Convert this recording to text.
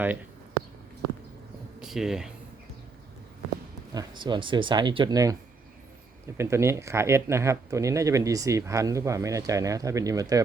โอเค อ่ะส่วนสื่อสารอีกจุดหนึ่ง จะเป็นตัวนี้ขา S นะครับ ตัวนี้น่าจะเป็น DC พันหรือเปล่าไม่แน่ใจนะ ถ้าเป็นอินเวอร์เตอร์